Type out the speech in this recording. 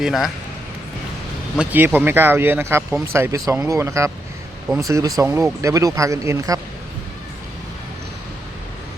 ดีนะ เมื่อกี้ผมไม่กล้าเอาเยอะนะครับ ผมใส่ไป2ลูกนะครับ ผมซื้อไป2ลูก เดี๋ยวไปดูผักอื่นๆครับ